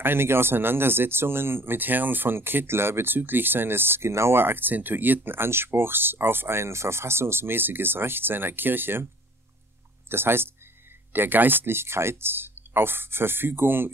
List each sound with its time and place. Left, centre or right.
0.0 s speech: right
10.0 s speech: right